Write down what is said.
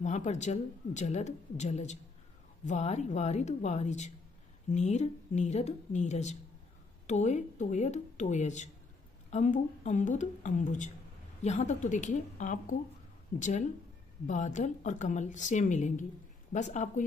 वहाँ पर जल, जलद, जलज, वारि, वारिद, वारिज, नीर, नीरद, नीरज, तोय, तोयद, तोयज, अम्बु, अम्बुद, अम्बुज। यहाँ तक तो देखिए आपको जल, बादल और कमल सेम मिलेंगी। बस आपको।